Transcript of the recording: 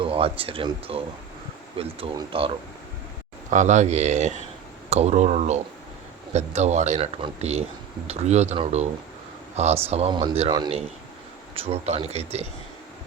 ఆశ్చర్యంతో వెళ్తూ ఉంటారు. అలాగే కౌరవులలో పెద్దవాడైనటువంటి దుర్యోధనుడు ఆ సభా మందిరాన్ని చూడటానికైతే.